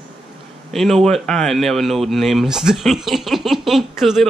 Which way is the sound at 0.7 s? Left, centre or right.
Centre.